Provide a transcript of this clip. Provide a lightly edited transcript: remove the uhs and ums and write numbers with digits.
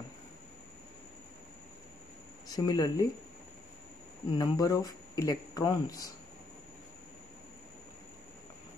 Similarly, number of electrons.